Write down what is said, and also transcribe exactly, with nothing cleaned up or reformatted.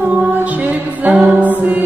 Засыпай.